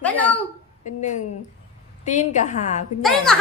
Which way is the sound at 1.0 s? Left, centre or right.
Left.